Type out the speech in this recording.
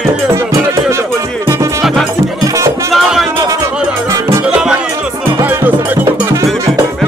La pa inosan. La pa inosan.